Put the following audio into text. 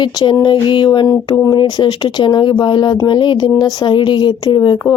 ಚೆನ್ನಾಗಿ 1-2 ಮಿನಿಟ್ಸ್ ಅಷ್ಟು ಚೆನ್ನಾಗಿ ಬಾಯ್ಲ್ ಆದಮೇಲೆ ಇದನ್ನು ಸೈಡಿಗೆ ಎತ್ತಿಡಬೇಕು.